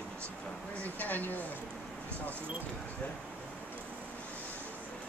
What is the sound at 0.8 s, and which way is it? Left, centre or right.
Speech, left.